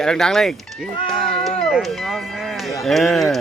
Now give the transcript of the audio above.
ดังๆ เลย กีตาร์วงดังร้องไห้ เออ